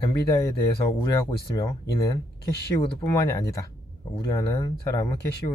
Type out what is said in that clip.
엔비디아에 대해서 우려하고 있으며 이는 캐시 우드뿐만이 아니다. 우려하는 사람은 캐시.